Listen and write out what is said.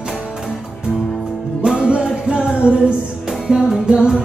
One black cloud is coming down.